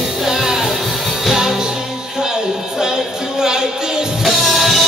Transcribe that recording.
Cry to this.